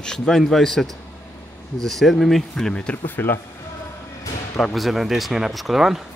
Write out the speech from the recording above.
22 z 7 mm profila. Prag vozila na desni je nepoškodovan.